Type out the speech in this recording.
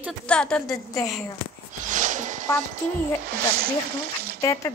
तो देते हैं।